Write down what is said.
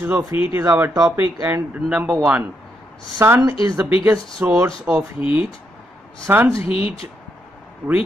Of heat is our topic, and number 1, sun is the biggest source of heat. Sun's heat reaches